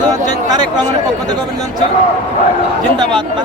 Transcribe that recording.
তারেক রহমানের পক্ষ থেকে অভিনন্দন জানাচ্ছি। জিন্দাবাদ।